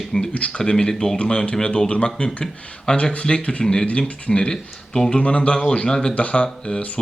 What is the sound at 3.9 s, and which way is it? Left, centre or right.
Speech, left.